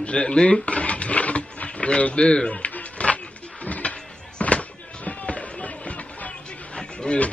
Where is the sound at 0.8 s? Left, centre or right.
Left.